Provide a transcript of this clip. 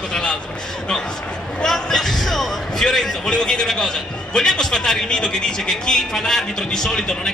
Tra l'altro. No. Fiorenzo, volevo chiedere una cosa. Vogliamo sfatare il mito che dice che chi fa l'arbitro di solito non è